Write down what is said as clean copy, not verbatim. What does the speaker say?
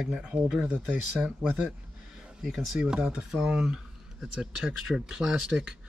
Magnet holder that they sent with it. You can see without the phone, it's a textured plastic.